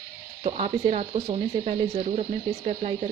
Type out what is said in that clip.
तो आप इसे रात को सोने से पहले ज़रूर अपने फेस पे अप्लाई कर।